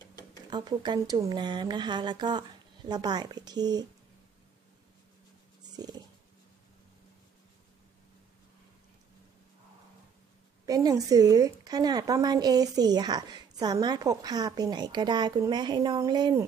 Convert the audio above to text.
เอาพู่กันจุ่มน้ำนะคะ แล้วก็ระบายไปที่ สี เป็นหนังสือขนาดประมาณ A4 ค่ะ สามารถพกพาไปไหนก็ได้ คุณแม่ให้น้องเล่น